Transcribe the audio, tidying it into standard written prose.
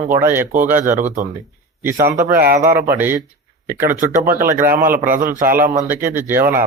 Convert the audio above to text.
కూడా ఎక్కువగా జరుగుతుంది. ఈ సంతపై ఆధారపడి ఇక్కడ చుట్టుపక్కల గ్రామాల ప్రజలు చాలా మందికి ఇది జీవన.